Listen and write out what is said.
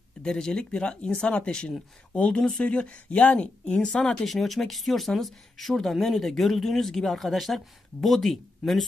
Derecelik bir insan ateşinin olduğunu söylüyor. Yani insan ateşini ölçmek istiyorsanız şurada menüde görüldüğünüz gibi arkadaşlar, body menüsü.